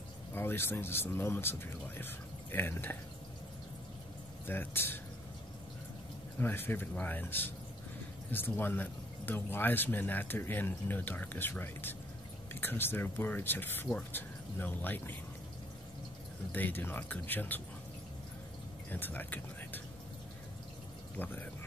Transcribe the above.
All these things is the moments of your life. And that, one of my favorite lines is the one that the wise men at their end know dark is right, because their words had forked no lightning. They do not go gentle into that good night. Love that.